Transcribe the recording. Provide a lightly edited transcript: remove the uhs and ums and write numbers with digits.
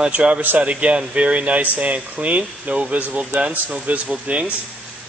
On the driver's side again, very nice and clean. No visible dents, no visible dings.